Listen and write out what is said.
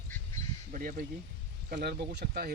बढियापैकी colour बघू शकता.